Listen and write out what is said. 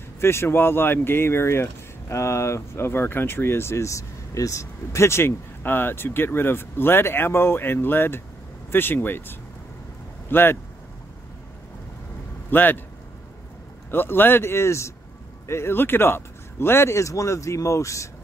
Fish and Wildlife and Game area of our country is pitching to get rid of lead ammo and lead fishing weights. Lead. Lead. Lead is, look it up. Lead is one of the most